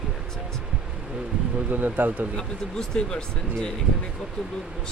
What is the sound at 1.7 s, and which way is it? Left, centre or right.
Speech, right.